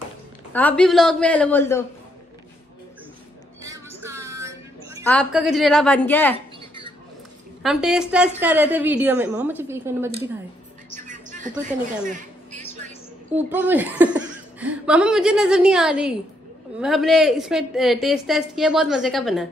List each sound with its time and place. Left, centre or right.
0.5 s speech: centre
3.6 s music: centre
5.0 s speech: centre
7.6 s speech: centre
11.1 s a sound: right
13.3 s speech: centre